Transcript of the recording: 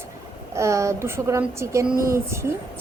200 gram chicken নিয়েছি।